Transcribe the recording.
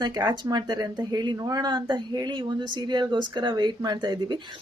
Catch ಮಾಡ್ತಾರೆ ಅಂತ ಹೇಳಿ ನೋಡೋಣ ಅಂತ ಹೇಳಿ ಈ ಒಂದು ಸೀರಿಯಲ್ಗೋಸ್ಕರ ವೆಯ್ಟ್ ಮಾಡ್ತಾ ಇದ್ದೀವಿ.